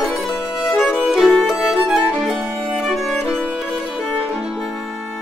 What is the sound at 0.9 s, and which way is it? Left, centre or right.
Violin, centre.